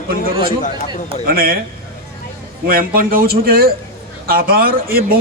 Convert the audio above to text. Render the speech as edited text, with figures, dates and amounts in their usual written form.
પણ કરું છું અને હું એમ પણ કહું છું કે આભાર એ બહુ.